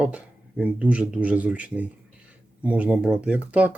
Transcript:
Він дуже-дуже зручний. Можна брати як так.